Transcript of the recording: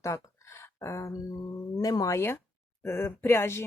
так, немає пряжі.